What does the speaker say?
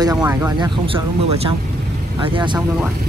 Ra ngoài các bạn nhé, không sợ nó mưa vào trong. Đấy, thế là xong rồi các bạn.